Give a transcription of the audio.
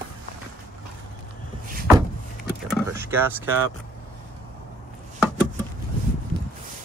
Gonna push gas cap.